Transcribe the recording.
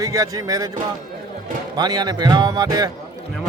આવી ગયા છીએ મેરેજમાં ભાણિયાને પહેરાવવા માટે. અને.